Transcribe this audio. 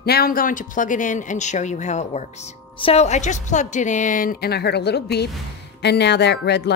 Now I'm going to plug it in and show you how it works. So I just plugged it in and I heard a little beep, and now that red light.